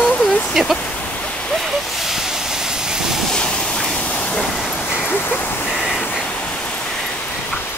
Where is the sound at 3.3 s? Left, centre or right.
Centre.